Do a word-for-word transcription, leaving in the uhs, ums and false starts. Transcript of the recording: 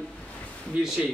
Bir şey.